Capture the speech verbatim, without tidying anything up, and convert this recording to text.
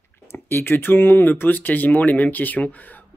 Et que tout le monde me pose quasiment les mêmes questions.